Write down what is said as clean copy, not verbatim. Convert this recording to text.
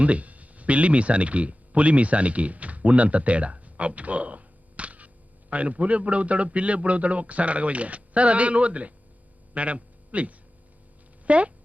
ఉంది పిల్లి మీసానికి పులి మీసానికి ఉన్నంత తేడా. అబ్బా, ఆయన పులి ఎప్పుడు అవుతాడో పిల్లి ఎప్పుడు అవుతాడో ఒకసారి అడగవయ్యా. సార్, అది- నువ్వు వద్దులే madam, please. Sir.